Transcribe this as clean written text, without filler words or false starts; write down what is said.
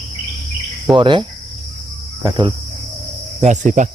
পরে কাঁঠাল গাছে।